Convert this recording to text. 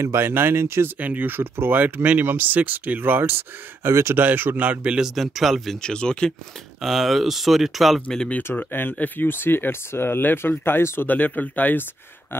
By 9 inches, and you should provide minimum 6 steel rods, which dia should not be less than 12 inches. Okay, sorry, 12 millimeter. And if you see its lateral ties, so the lateral ties